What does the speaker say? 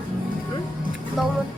응? 너무.